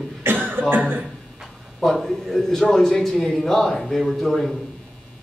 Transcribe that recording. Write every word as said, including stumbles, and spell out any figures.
Um, but as early as eighteen eighty-nine, they were doing